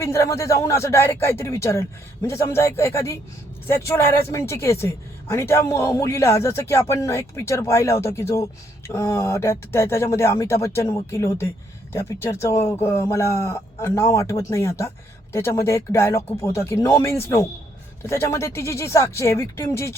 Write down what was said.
पिंजऱ्यामध्ये जाऊन असं डायरेक्ट काहीतरी विचारेल. म्हणजे समजा एखादी सेक्शुअल हॅरॅसमेंटची केस आहे आणि त्या मुलीला, जसं की आपण एक पिक्चर पाहिला होता की जो त्याच्यामध्ये अमिताभ बच्चन वकील होते. त्या पिक्चरचं मला नाव आठवत नाही आता. त्याच्यामध्ये एक डायलॉग खूप होता की "no means no". तर त्याच्यामध्ये तिची जी साक्षी आहे, विक्टीम जी.